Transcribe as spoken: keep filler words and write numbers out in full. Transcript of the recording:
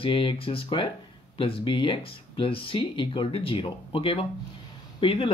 Ax square plus bx plus c equal to zero. ஓகேவா? இப்போ இதில்.